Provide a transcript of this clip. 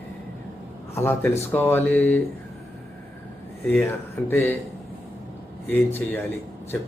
అలా తెలుసుకోవాలి అంటే ఏం చెయ్యాలి?